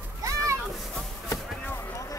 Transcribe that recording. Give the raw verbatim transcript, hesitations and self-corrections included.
Guys!